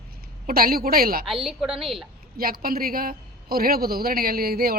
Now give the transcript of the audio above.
ಒಟ್ಟು ಅಲ್ಲಿ ಕೂಡ ಇಲ್ಲ. ಅಲ್ಲಿ ಕೂಡ ಇಲ್ಲ. ಯಾಕಪ್ಪ ಅಂದ್ರೆ ಈಗ ಅವ್ರು ಹೇಳ್ಬೋದು, ಉದಾಹರಣೆಗೆ ಅಲ್ಲಿ ಇದೇ.